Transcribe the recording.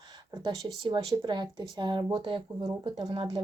Про те, що всі ваші проекти, вся робота, яку ви робите, вона для